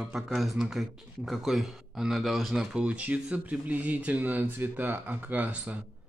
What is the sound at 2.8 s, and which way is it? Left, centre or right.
Speech, right.